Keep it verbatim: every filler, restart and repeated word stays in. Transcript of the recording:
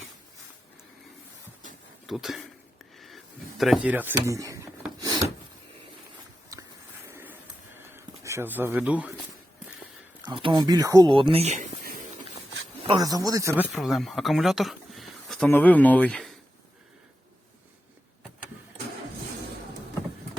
Тут третій ряд сидінь. Зараз заведу. Автомобіль холодний, але заводиться без проблем. Акумулятор встановив новий.